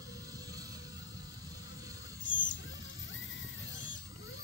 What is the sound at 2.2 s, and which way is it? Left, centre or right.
Music, left.